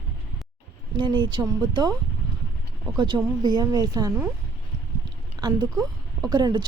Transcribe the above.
నేను ఈ చెంబుతో ఒక చెంబు బియ్యం వేసాను. అందుకు ఒక 2.